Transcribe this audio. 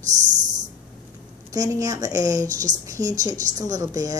Thinning out the edge, just pinch it just a little bit.